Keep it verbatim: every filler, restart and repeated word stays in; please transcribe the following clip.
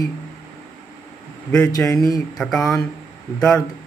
बेचैनी, थकान, दर्द।